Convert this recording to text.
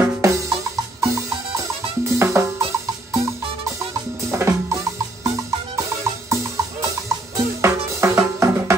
(no speech)